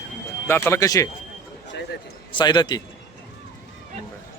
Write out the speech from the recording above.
दाताला कसे? सायदाती.